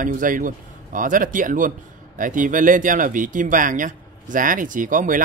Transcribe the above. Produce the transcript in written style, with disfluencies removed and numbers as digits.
Nhiêu giây luôn. Đó, rất là tiện luôn. Đấy thì lên cho em là vỉ kim vàng nhá. Giá thì chỉ có 15.